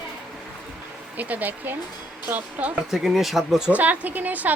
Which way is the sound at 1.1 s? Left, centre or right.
Right.